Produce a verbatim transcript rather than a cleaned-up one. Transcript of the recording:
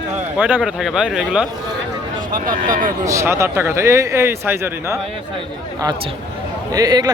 কয়টা করে থাকে ভাই রেগুলার? সাত আট টাকা করে। সাত আট টাকা। এই এই সাইজেরই না? আচ্ছা, এ- এগুলা।